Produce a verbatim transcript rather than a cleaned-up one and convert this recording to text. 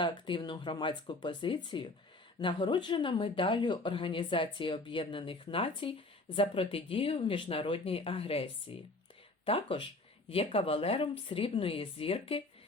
Активну громадську позицію нагороджена медаллю Організації Об'єднаних Націй за протидію міжнародній агресії. Також є кавалером Срібної зірки.